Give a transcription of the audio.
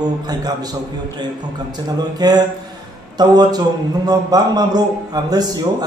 Phai kaham sao phi ou tre Phrung Kaham channel wo. Hing khe taoh wo chung nung no bangma brouh ang le si ou.